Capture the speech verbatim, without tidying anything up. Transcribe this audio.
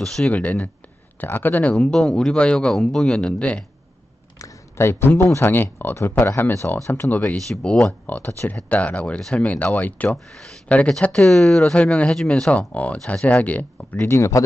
수익을 내는. 자, 아까 전에 음봉, 우리바이오가 음봉이었는데, 자, 이 분봉상에 어, 돌파를 하면서 삼천오백이십오 원 어, 터치를 했다라고 이렇게 설명이 나와 있죠. 자, 이렇게 차트로 설명을 해주면서 어, 자세하게 리딩을 받을.